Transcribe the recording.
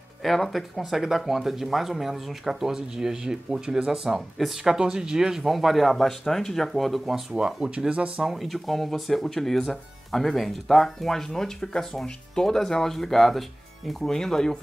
Ela até que consegue dar conta de mais ou menos uns 14 dias de utilização. Esses 14 dias vão variar bastante de acordo com a sua utilização e de como você utiliza a Mi Band, tá? Com as notificações todas elas ligadas, incluindo aí o